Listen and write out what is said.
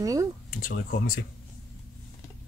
It's really cool. Let me see.